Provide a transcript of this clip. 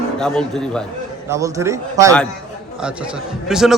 335। 335। Five। আচ্ছা আচ্ছা, পিছনে।